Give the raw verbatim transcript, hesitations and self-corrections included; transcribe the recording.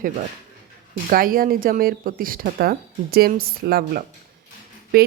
Faber. গাইয়ানিজমের প্রতিষ্ঠাতা James love lock.